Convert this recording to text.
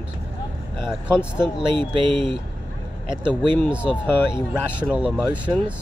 constantly be at the whims of her irrational emotions.